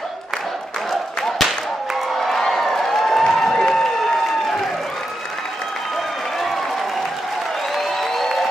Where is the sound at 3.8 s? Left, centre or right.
Centre.